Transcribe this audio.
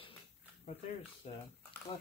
But there's.